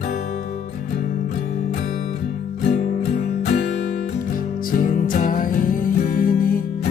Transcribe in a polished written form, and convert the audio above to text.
Cinta ini.